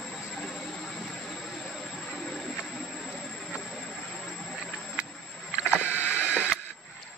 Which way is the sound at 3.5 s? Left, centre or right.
Centre.